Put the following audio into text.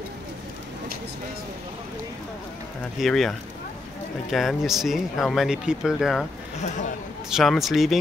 And here we are. Again, you see how many people there are. Germans leaving.